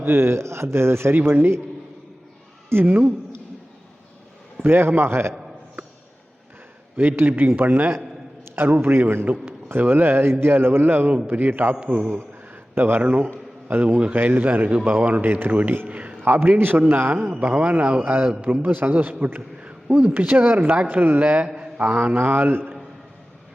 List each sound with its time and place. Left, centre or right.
0.0 s speech: right
2.6 s speech: right
4.6 s a man's voice: right
6.9 s a man's voice: right
7.2 s a man's voice: right
11.8 s a man's voice: right
12.7 s speech: right
13.0 s a man's voice: right
15.9 s a sound: right
16.3 s a man's voice: right
17.3 s a man's voice: right
21.4 s mantra: centre
21.8 s a man's voice: right